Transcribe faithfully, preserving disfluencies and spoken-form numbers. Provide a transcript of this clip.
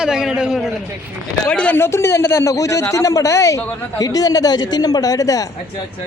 দেখেন এটা। ওই ডিজাইন, নতুন ডিজাইনটা দেন না, ওই যে তিন নাম্বারটা, এই হিট ডিজাইনটা দেওয়া হয়েছে তিন নাম্বারটা, এটা দেখ। আচ্ছা আচ্ছা।